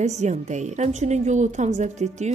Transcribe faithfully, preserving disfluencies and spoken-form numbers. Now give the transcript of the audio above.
ziyan dəyir. Həmçinin yolu tam zəbt etdiyi.